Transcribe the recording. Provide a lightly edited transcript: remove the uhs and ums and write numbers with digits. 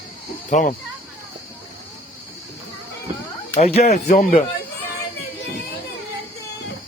Tamam. Ege zombi.